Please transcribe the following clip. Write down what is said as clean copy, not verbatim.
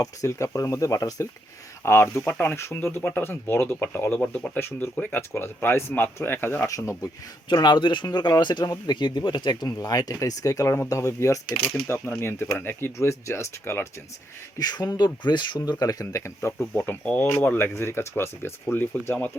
Soft silk কাপড়ের মধ্যে, butter silk. আর দুপাট্টা অনেক সুন্দর দুপাট্টা পাচ্ছেন, বড় দুপাট্টা, অল ওভার দুপাট্টায় সুন্দর করে কাজ করা আছে। প্রাইস মাত্র 1890। চলুন, আরও দুইটা সুন্দর কালার আছে এটার মধ্যে দেখিয়ে দিব। এটা হচ্ছে একদম লাইট একটা স্কাই কালারের মধ্যে হবে ভিউয়ার্স, এটাও কিন্তু আপনারা নিয়ে নিতে পারেন। একই dress, just colour change. কি সুন্দর ড্রেস, সুন্দর কালেকশন দেখেন, top to bottom all over luxury কাজ করা আছে viewers, fully full জামা তো।